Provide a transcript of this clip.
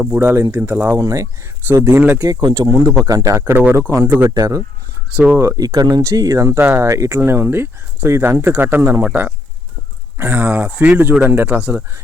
బుడాలు ఇంత ఇంత లావు ఉన్నాయి. సో దీనిలోకే కొంచెం ముందు పక్క అంటే అక్కడ వరకు అంట్లు కట్టారు. సో ఇక్కడ నుంచి ఇదంతా ఇట్లనే ఉంది. సో ఇది అంట్లు కట్టందనమాట. ఫీల్డ్ చూడండి అట్లా అసలు.